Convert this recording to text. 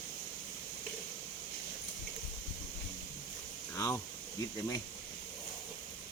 เอา บิดได้ไหม